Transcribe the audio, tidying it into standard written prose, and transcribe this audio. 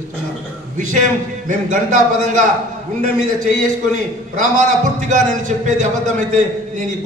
విషయం మేము ఘంటాపదంగా గుండె మీద చేసుకొని ప్రమాణ పూర్తిగా నేను చెప్పేది అబద్ధమైతే నేను.